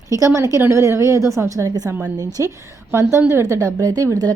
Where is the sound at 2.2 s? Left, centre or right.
Right.